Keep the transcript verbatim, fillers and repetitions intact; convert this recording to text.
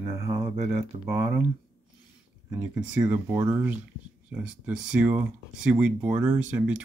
And the halibut at the bottom. And you can see the borders, just the sea, seaweed borders in between.